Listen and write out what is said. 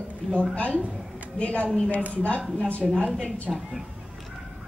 Local de la Universidad Nacional del Chaco.